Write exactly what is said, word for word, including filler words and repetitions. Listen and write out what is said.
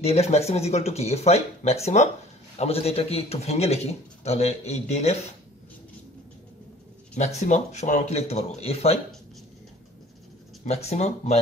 Del F maximum is equal to কি? F I maximum. আমরা যদি এটাকে একটু ভেঙে লিখি, তাহলে এই del F maximum সমান আমরা কি লিখতে পারবো? F I maximum.